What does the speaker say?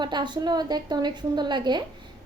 আসলেও দেখতে অনেক সুন্দর লাগে।